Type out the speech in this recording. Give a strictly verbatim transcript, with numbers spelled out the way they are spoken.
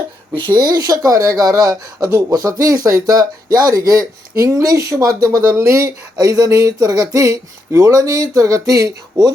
ವಿಶೇಷ ಕಾರ್ಯಾಗಾರ, ಅದು ವಸತಿ ಸಹಿತ. ಯಾರಿಗೆ? ಇಂಗ್ಲೀಷ್ ಮಾಧ್ಯಮದಲ್ಲಿ ಐದನೇ ತರಗತಿ, ಏಳನೇ ತರಗತಿ ಓದಿ.